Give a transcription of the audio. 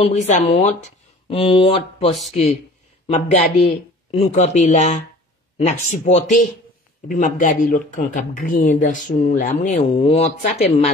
Poukisa m wont? M wont paske m ap gade nou kanpe la, n ap sipòte, epi m ap gade lòt kan k ap griyen dan sou nou la. Mwen wont, sa fè m mal.